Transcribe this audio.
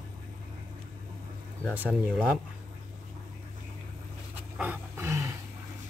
Ra xanh nhiều lắm.